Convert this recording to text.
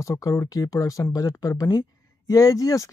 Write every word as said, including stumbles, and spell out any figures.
सौ करोड़ के production budget पर बनी यह ए जी एस।